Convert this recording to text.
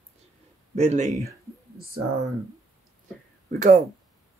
Billy. So we got.